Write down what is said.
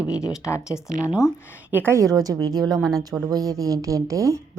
Video start చేస్తున్నాను. ఇక ఈరోజు వీడియోలో మనం చూడబోయేది ఏంటి అంటే,